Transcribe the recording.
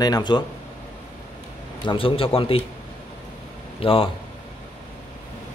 Đây, nằm xuống. Nằm xuống cho con ti. Rồi.